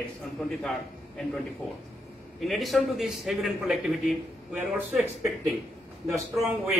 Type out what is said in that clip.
On 23rd and 24th. In addition to this heavy rainfall activity, we are also expecting the strong wind.